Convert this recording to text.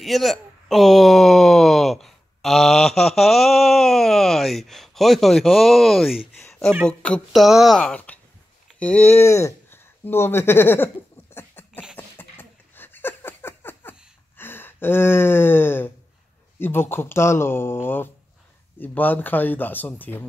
Aw ahai hawi hawi hawi a bawk khup tak he nuam em e i bawk khup ta lo i ban kha i dah sawn thiam.